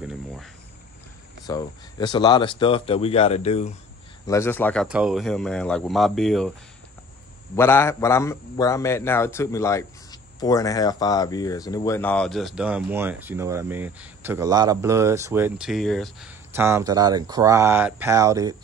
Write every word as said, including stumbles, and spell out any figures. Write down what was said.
Anymore. So it's a lot of stuff that we gotta do. Like just like I told him, man, like with my build, what I what I'm where I'm at now, it took me like four and a half, five years, and it wasn't all just done once, you know what I mean? It took a lot of blood, sweat, and tears, times that I done cried, pouted.